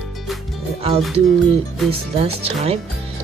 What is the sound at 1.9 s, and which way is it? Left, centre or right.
Speech, centre.